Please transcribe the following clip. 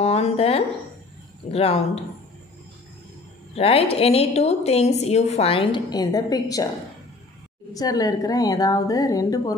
On the ground. Write any two things you find in the picture. பிக்சரில் இருக்கிற ஏதாவது ரெண்டு பொருள்.